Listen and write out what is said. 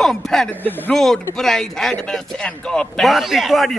Road bright head and go. واتی تہاڈی۔